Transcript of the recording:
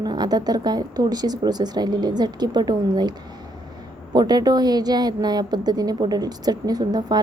आता तर काय थोडीशीच प्रोसेस राहिलेली आहे, झटकीपट होऊन जाईल. पोटॅटो हे जे आहेत ना, या पद्धतीने पोटॅटोची चटणीसुद्धा फार.